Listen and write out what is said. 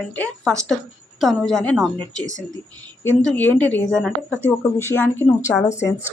అంటే first తనూజానే nominate చేసింది. ఎందుకు, ఏంటి రీజన్ అంటే ప్రతి ఒక్క విషయానికి నువ్వు చాలా సెన్సిటివ్.